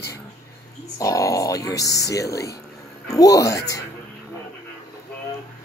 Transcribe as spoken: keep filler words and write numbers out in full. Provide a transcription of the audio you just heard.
Oh, you're silly. What?